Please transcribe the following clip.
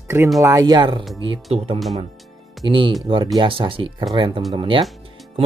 Screen layar gitu teman-teman. Ini luar biasa sih, keren teman-teman ya.